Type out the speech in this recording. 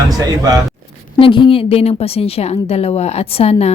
Sa iba. Naghingi din ng pasensya ang dalawa at sana